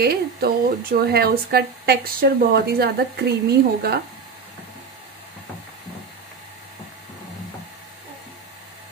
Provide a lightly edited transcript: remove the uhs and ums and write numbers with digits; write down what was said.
तो जो है उसका टेक्सचर बहुत ही ज़्यादा क्रीमी होगा।